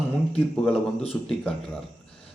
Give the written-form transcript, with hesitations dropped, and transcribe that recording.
முன் தீர்ப்புகளை வந்து சுட்டி காட்டுறார்.